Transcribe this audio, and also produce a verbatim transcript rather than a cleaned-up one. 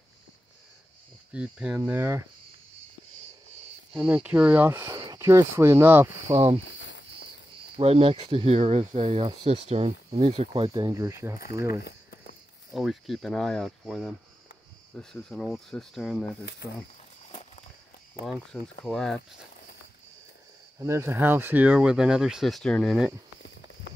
A feed pan there. And then curious, curiously enough, um, right next to here is a uh, cistern, and these are quite dangerous. You have to really always keep an eye out for them. This is an old cistern that is uh, long since collapsed. And there's a house here with another cistern in it.